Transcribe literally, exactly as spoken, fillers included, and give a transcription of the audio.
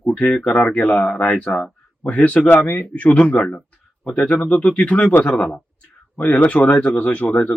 कुठे करार केला राहायचा, मग हे सगळं आम्ही शोधून काढलं. मग त्याच्यानंतर तो तिथूनही पसार झाला. मग ह्याला शोधायचं कसं, शोधायचं.